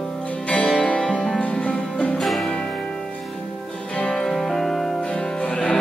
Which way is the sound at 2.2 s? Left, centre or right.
Centre.